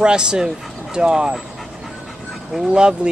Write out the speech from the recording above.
Impressive dog. Lovely.